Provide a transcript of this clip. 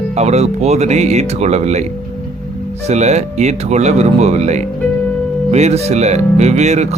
அவரது போதனையை ஏற்றுக்கொள்ளவில்லை. சில ஏற்றுக்கொள்ள விரும்பவில்லை. வேறு சில வெவ்வேறு.